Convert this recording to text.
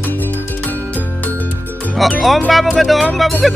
Om babu gado, Om babu gado.